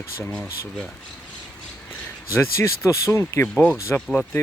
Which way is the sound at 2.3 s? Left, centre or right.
Left.